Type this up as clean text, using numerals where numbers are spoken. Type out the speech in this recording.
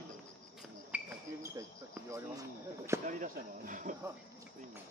野球みたいって言われますね。左打者のスイング。